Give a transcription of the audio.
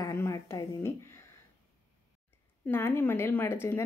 Plan ಮಾಡ್ತಾಯಿದ್ದೀನಿ. ನಾನೇ ಮನೇಲಿ ಮಾಡೋದ್ರಿಂದ.